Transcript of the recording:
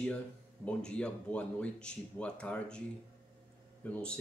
Bom dia, boa noite, boa tarde. Eu não sei.